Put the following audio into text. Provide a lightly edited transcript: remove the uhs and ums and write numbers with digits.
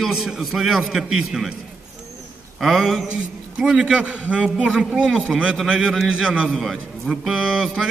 Славянская письменность. А кроме как Божьим промыслом, это, наверное, нельзя назвать.